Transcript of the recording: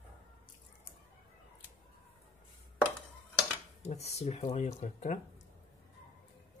Ad t-sselḥuɣ yakk akka.